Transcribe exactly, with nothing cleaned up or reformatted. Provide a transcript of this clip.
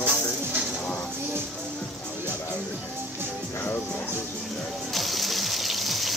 Nah, we got out of it. Nah, it was nice. It was just